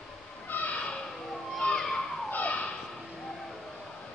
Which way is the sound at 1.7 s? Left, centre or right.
Centre.